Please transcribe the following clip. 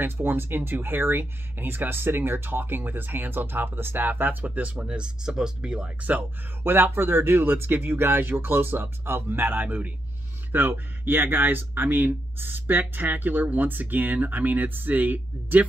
Transforms into Harry, and he's kind of sitting there talking with his hands on top of the staff. That's what this one is supposed to be like. So without further ado, let's give you guys your close-ups of Mad-Eye Moody. So yeah, guys, I mean, spectacular once again. I mean, it's a different